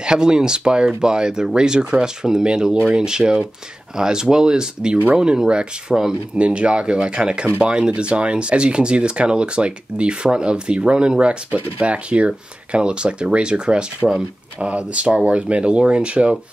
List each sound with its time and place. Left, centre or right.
0.0 s speech: centre
6.3 s speech: right